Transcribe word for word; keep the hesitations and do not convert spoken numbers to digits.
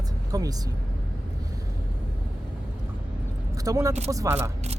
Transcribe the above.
Komisji. Kto mu na to pozwala?